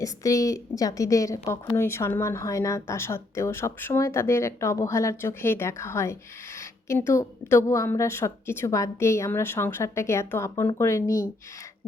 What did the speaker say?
স্ত্রী জাতিদের কখনোই সম্মান হয় না, তা সত্ত্বেও সবসময় তাদের একটা অবহেলার চোখেই দেখা হয়। কিন্তু তবু আমরা সব কিছু বাদ দিয়েই আমরা সংসারটাকে এত আপন করে নিই।